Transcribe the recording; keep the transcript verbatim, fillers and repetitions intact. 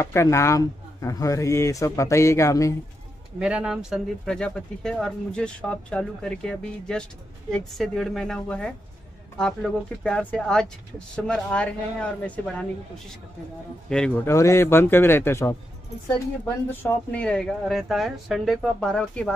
आपका नाम और ये सब बताइएगा हमें। मेरा नाम संदीप प्रजापति है और मुझे शॉप चालू करके अभी जस्ट एक से डेढ़ महीना हुआ है। आप लोगों के प्यार से आज कस्टमर आ रहे हैं और मैं इसे बढ़ाने की कोशिश करते जा रहा हूँ। Very good. और ये बंद कभी रहता है शॉप? सर, ये बंद शॉप नहीं रहेगा, रहता है। संडे को आप बारह के बाद।